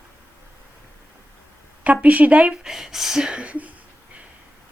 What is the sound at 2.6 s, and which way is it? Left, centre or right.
Speech, centre.